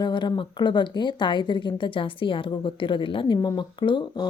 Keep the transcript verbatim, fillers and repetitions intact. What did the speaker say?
ಅವರ ಮಕ್ಕಳ ಬಗ್ಗೆ ತಾಯ್ದಿರಿಗಿಂತ ಜಾಸ್ತಿ ಯಾರಿಗೂ ಗೊತ್ತಿರೋದಿಲ್ಲ. ನಿಮ್ಮ ಮಕ್ಕಳು.